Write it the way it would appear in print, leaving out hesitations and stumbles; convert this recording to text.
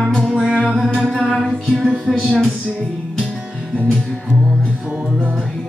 I'm aware that I IQ deficiency, and if you're calling for a